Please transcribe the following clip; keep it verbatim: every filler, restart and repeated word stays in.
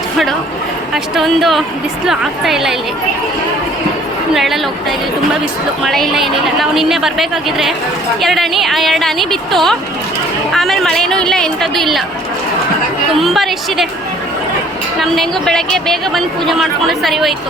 ನೋಡು, ಅಷ್ಟೊಂದು ಬಿಸಿಲು ಆಗ್ತಾ ಇಲ್ಲ ಇಲ್ಲಿ. ನೆರಳಲ್ಲಿ ಹೋಗ್ತಾ ಇದೀವಿ. ತುಂಬ ಬಿಸಿಲು, ಮಳೆ ಇಲ್ಲ, ಏನಿಲ್ಲ. ನಾವು ನಿನ್ನೆ ಬರಬೇಕಾಗಿದ್ರೆ ಎರಡು ಹನಿ, ಆ ಎರಡು ಹನಿ ಬಿತ್ತು. ಆಮೇಲೆ ಮಳೆನೂ ಇಲ್ಲ, ಎಂಥದ್ದು ಇಲ್ಲ. ತುಂಬ ರಶ್ ಇದೆ. ನಮ್ದು ಹೆಂಗೋ ಬೆಳಗ್ಗೆ ಬೇಗ ಬಂದು ಪೂಜೆ ಮಾಡ್ಕೊಂಡು ಸರಿ ಹೋಯ್ತು.